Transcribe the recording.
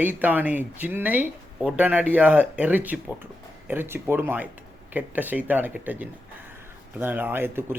ஷைத்தானை ஜின்னை உடனடியாக எரிச்சு போட்டுடும், எரிச்சு போடும் ஆயத்து. கெட்ட ஷைத்தானை கெட்ட ஜின்னை. அதனால் ஆயத்து.